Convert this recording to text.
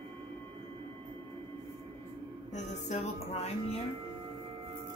There's a civil crime here.